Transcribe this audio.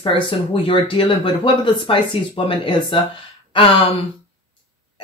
Person who you're dealing with, whoever this Pisces woman is,